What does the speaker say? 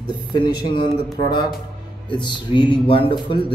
The finishing on the product, it's really wonderful.